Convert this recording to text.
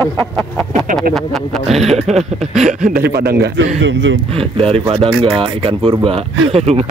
Daripada enggak. Zoom, zoom, zoom. Daripada enggak ikan purba.